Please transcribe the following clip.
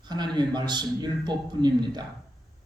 하나님의 말씀, 율법뿐입니다.